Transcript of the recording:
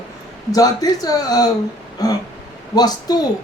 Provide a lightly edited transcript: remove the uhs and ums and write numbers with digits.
जातीच वस्तू.